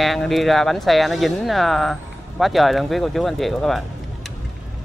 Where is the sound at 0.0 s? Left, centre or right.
Centre.